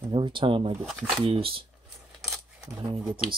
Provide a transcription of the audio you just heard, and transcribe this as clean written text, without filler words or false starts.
And every time I get confused on how to get these.